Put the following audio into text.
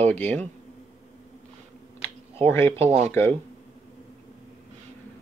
Again. Jorge Polanco.